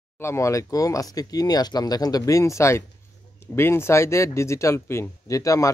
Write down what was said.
আসসালামু আলাইকুম। আজকে কি নিয়ে আসলাম দেখেন তো, বিন সাইদের ডিজিটাল পিন, যেটা।